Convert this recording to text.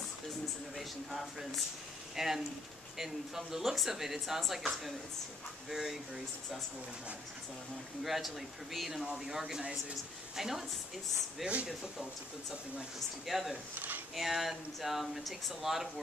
Business Innovation Conference, and from the looks of it, it sounds like it's a very, very successful event. And so I want to congratulate Praveen and all the organizers. I know it's very difficult to put something like this together, and it takes a lot of work.